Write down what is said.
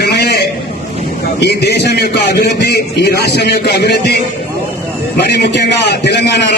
శ్రమయే ఈ దేశం యొక్క అభివృద్ధి, ఈ రాష్ట్రం యొక్క అభివృద్ధి, మరి ముఖ్యంగా తెలంగాణ.